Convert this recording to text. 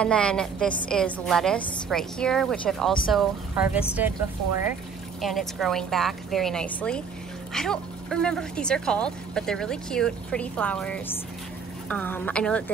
And then this is lettuce right here, which I've also harvested before, and it's growing back very nicely. I don't remember what these are called, but they're really cute, pretty flowers. I know that